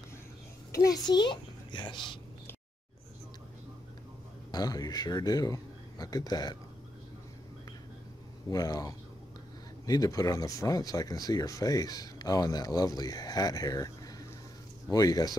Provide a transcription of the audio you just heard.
Can I see it? Yes. Oh, you sure do. Look at that. Well, need to put it on the front so I can see your face. Oh, and that lovely hat hair. Boy, you got some.